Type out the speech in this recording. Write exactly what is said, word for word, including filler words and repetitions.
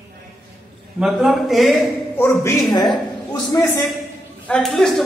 मतलब ए और बी है, उसमें से एटलीस्ट।